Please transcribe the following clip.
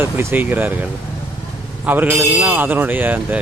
அப்படி செய்கிறார்கள். அவர்களெல்லாம் அதனுடைய அந்த